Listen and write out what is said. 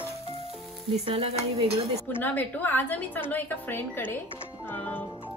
दिसायला काही वेगळं दिस. पुन्हा भेटू. आज आम्ही चाललो एका फ्रेंडकडे.